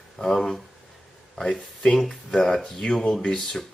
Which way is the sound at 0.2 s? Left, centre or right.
Centre.